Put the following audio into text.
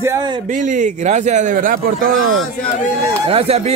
Gracias, Billy. Gracias de verdad por todo. Gracias, Billy. Gracias, Billy.